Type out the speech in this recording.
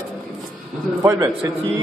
Pojďme třetí.